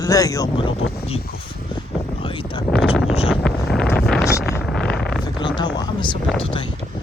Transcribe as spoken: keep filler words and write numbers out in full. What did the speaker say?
Aleją robotników. No i tak być może to właśnie wyglądało. A my sobie tutaj.